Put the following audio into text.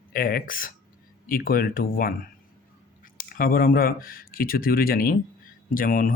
X equal to 1। আবার আমরা কিছু থিওরি জানি, যেমন।